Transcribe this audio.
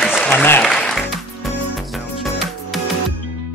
On that.